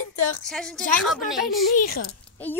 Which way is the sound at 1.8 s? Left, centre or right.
Left.